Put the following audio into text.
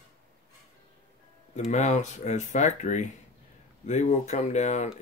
the mounts as factory, they will come down